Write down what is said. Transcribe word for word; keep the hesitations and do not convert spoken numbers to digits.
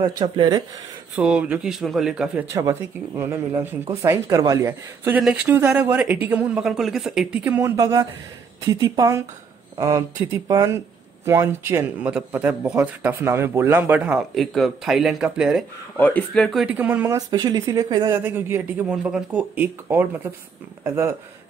अच्छा प्लेयर है। सो, जो कि ईस्ट बंगाल लिए काफ़ी अच्छा बात है कि उन्होंने मिलन सिंह को साइन करवा लिया है। सो, जो नेक्स्ट न्यूज आ रहा है वो है एटीके मोहन बागान को लेकर। सो एटीके मोहन बागान थितिपांग थितिपान क्वानचेन, मतलब पता है बहुत टफ नाम है बोलना, बट हाँ एक थाईलैंड का प्लेयर है और इस प्लेयर को एटीके मोहन बागान स्पेशल इसीलिए खरीदा जाता है क्योंकि एटीके मोहन बागान को एक और मतलब एज अ।